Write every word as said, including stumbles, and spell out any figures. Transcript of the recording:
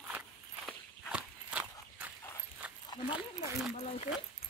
Nabalhin na inyong balay te?